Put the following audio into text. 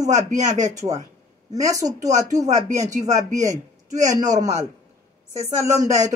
Va bien avec toi. Mais sur toi, tout va bien, tu vas bien. Tu es normal. C'est ça l'homme doit être.